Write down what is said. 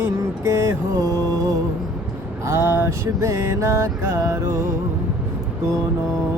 কেহ আসবে না কারো কোনো।